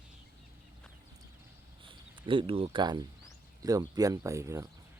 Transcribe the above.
ฤดูกาลเริ่มเปลี่ยนไปพี่น้อง